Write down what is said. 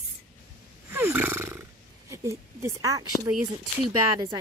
This actually isn't too bad as I